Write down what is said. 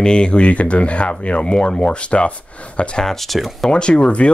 Who you can then have, you know, more and more stuff attached to. So once you reveal